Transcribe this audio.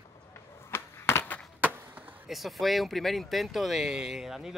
Eso fue un primer intento de Danilo.